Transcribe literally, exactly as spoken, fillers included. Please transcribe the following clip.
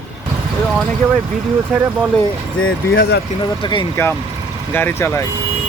অনেকে ভাই ভিডিও ছেড়ে বলে যে দুই হাজার তিন হাজার টাকা ইনকাম গাড়ি চালায়।